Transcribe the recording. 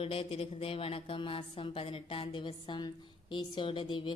തിരുഹൃദയ വണക്കം മാസം 18-ാം ദിവസം. ഈശോയുടെ ദിവ്യ.